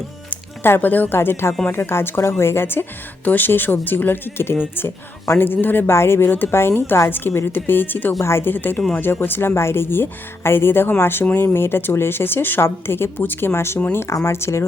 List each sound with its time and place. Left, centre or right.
0.3 s speech: left